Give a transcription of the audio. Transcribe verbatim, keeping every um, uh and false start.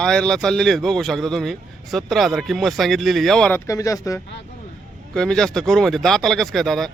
टायरला चाललेली आहेत, बघू शकता तुम्ही. सतरा हजार किंमत सांगितलेली. या वारात कमी जास्त कमी जास्त करू. मध्ये दाताला कसं काय दादा?